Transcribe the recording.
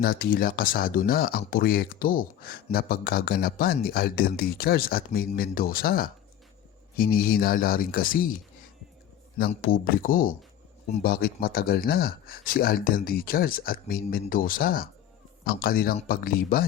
Na tila kasado na ang proyekto na paggaganapan ni Alden Richards at Maine Mendoza. Hinihinala rin kasi ng publiko kung bakit matagal na si Alden Richards at Maine Mendoza ang kanilang pagliban.